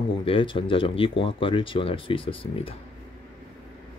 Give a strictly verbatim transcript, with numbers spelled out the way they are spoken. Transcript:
항공대 전자전기공학과를 지원할 수 있었습니다.